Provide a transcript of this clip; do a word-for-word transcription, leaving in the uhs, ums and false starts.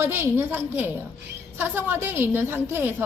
되어 있는 상태예요. 사성화되어 있는 상태에서.